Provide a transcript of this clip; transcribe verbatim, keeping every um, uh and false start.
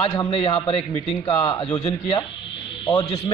आज हमने यहाँ पर एक मीटिंग का आयोजन किया और जिसमें।